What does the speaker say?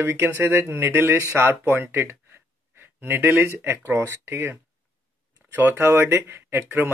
We can say that needle is sharp pointed, needle is across, ठीक है। चौथा word है।